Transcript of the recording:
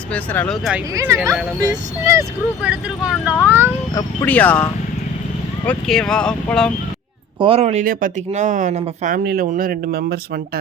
பேசுகிற அளவுக்கு ஆகிப்போச்சு என் நிலமை. Business group எடுத்திருக்கோம்டா. அப்படியா? ஓகே, வா போகலாம். போகிற வழியிலே பார்த்தீங்கன்னா நம்ம ஃபேமிலியில் இன்னும் ரெண்டு மெம்பர்ஸ் வந்துட்டாங்க.